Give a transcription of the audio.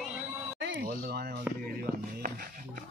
बोल दुकानें।